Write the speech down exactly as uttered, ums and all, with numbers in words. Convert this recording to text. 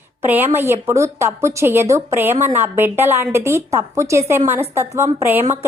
ప్రేమ ఎప్పుడూ తప్పు చెయ్యదు. ప్రేమ నా బిడ్డ లాంటిది. తప్పు చేసే మనస్తత్వం ప్రేమకు.